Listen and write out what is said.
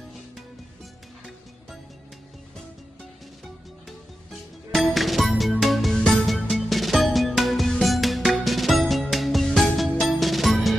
(no speech)